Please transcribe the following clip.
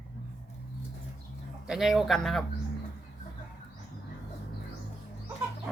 จะใหญ่กว่ากันนะครับ